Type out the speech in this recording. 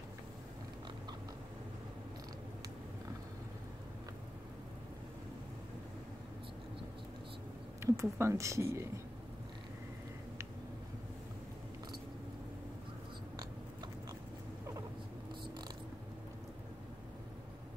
不放弃耶。